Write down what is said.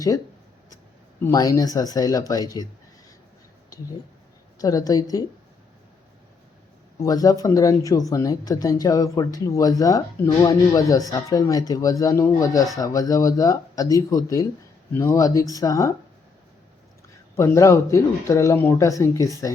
Minus असायला पाहिजेत. ठीक आहे. तर आता इथे वजा 15 आणि 54 आहेत, तर त्यांच्या अवयव पडतील वजा 9 आणि वजा 6. आपल्याला माहिती आहे, वजा 9 वजा 6, वजा वजा अधिक होतील, 9 अधिक 6 15 होतील. उत्तराला मोठा संख्येत आहे.